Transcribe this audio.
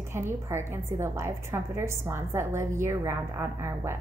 Kenyu Park and see the live trumpeter swans that live year-round on our wetlands.